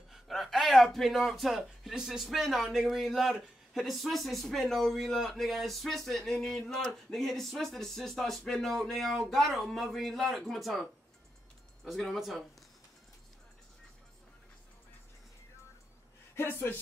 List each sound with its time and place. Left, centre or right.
0.1 s a man's voice: centre
12.0 s a man's voice: centre
16.3 s speech: left